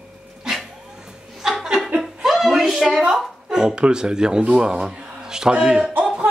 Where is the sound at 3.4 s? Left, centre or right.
Centre.